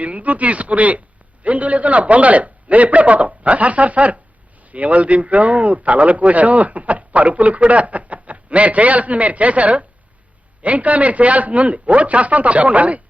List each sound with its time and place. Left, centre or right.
0.0 s a man's voice: right